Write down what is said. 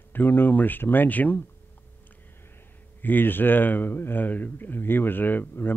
Too numerous to mention. He was a